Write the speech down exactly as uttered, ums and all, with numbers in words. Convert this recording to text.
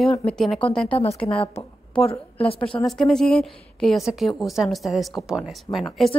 Me tiene contenta más que nada por, por las personas que me siguen, que yo sé que usan ustedes cupones. Bueno, esto